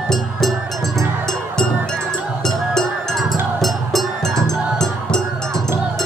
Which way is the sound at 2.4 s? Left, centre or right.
Centre.